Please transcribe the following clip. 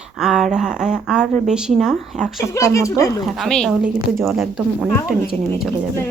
আর আর বেশি না, এক সপ্তাহের মতো, এক সপ্তাহ হলে কিন্তু জল একদম অনেকটা নিচে নেমে চলে যাবে।